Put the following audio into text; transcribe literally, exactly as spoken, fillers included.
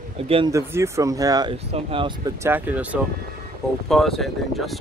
Again, the view from here is somehow spectacular, so we'll pause and then just